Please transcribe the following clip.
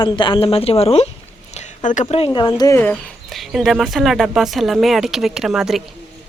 அந்த மாதிரி வரும். அதுக்கப்புறம் இங்கே வந்து இந்த மசாலா டப்பாஸ் எல்லாமே அடுக்கி வைக்கிற மாதிரி.